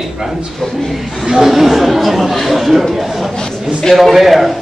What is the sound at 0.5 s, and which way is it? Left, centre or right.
Speech, centre.